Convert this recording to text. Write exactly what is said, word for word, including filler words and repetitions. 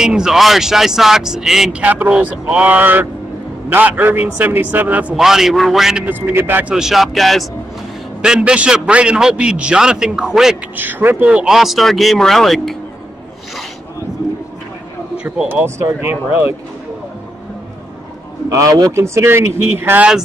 Kings are Shy Sox and Capitals are not Irving seventy-seven. That's Lonnie. We're random this when we get back to the shop, guys. Ben Bishop, Braden Holtby, Jonathan Quick, triple All-Star Game relic. Triple All-Star Game relic. Uh, well, considering he has